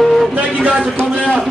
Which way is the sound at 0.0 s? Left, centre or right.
Centre.